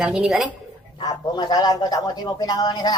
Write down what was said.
Macam ni pula ni. Apa masalah kau tak mau terima pinang orang ni sana?